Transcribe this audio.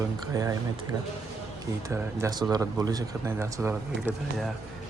काय आहे माहिती आहे का, की इथं जास्त जोरात बोलू शकत नाही. जास्त जोरात बघितलं तर या.